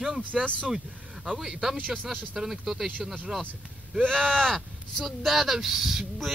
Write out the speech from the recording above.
Чем вся суть? А вы, и там еще с нашей стороны кто-то еще нажрался. Сюда там.